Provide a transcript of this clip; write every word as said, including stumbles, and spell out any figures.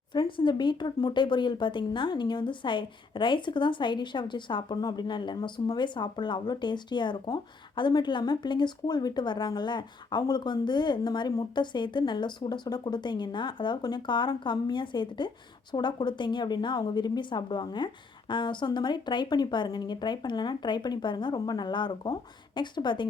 Friends, இந்த beetroot முட்டை பொரியல் பார்த்திங்கன்னா நீங்கள் வந்து சை ரைஸுக்கு தான் சைட் டிஷ்ஷாக வச்சு சாப்பிட்ணும் அப்படின்லாம் இல்லை, நம்ம சும்மாவே சாப்பிட்லாம், அவ்வளோ டேஸ்டியாக இருக்கும். அது மட்டும் இல்லாமல் பிள்ளைங்க ஸ்கூல் விட்டு வர்றாங்கல்ல, அவங்களுக்கு வந்து இந்த மாதிரி முட்டை சேர்த்து நல்லா சுட சுட கொடுத்தீங்கன்னா, அதாவது கொஞ்சம் காரம் கம்மியாக சேர்த்துட்டு சூடாக கொடுத்தீங்க அப்படின்னா அவங்க விரும்பி சாப்பிடுவாங்க. ஸோ இந்த மாதிரி ட்ரை பண்ணி பாருங்கள். நீங்கள் ட்ரை பண்ணலைன்னா ட்ரை பண்ணி பாருங்கள், ரொம்ப நல்லாயிருக்கும். நெக்ஸ்ட் பார்த்திங்கன்னா.